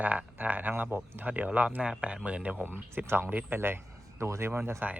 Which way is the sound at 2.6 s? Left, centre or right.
Right.